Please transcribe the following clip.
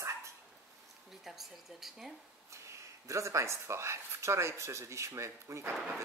Witam serdecznie. Drodzy Państwo, wczoraj przeżyliśmy unikatowe